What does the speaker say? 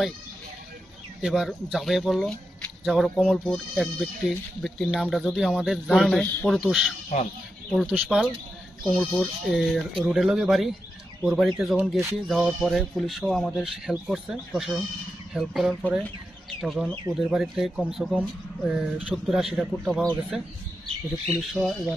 এবার ঝাঁপিয়ে পড়লো। যাওয়ার কমলপুর এক ব্যক্তির নামটা যদি আমাদের জানা নাই, পরিতোষ পাল, কমলপুর রোডের লগে বাড়ি। ওর বাড়িতে যখন গেছি, যাওয়ার পরে পুলিশও আমাদের হেল্প করছে, প্রশাসন হেল্প করার পরে তখন ওদের বাড়িতে কমসে কম 70-80টা কুত্তা পাওয়া গেছে। এটি পুলিশ এবার।